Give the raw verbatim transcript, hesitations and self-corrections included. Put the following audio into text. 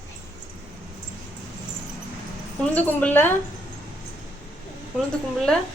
உளுந்து கும்பில்ல, உளுந்து கும்பில்ல.